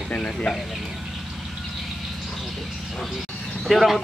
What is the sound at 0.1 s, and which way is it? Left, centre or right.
Speech, left.